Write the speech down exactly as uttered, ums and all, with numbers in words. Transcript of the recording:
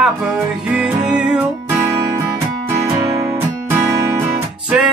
Top of the hill.